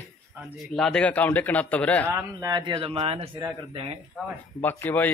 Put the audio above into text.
हाँ जी। ला देगा काम डेकना तो फिर। काम ला दिया जमाना सिरा कर देंगे। बाकी भाई।